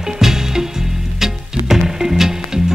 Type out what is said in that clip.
(no speech)